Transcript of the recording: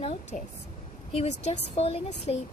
Notice. He was just falling asleep.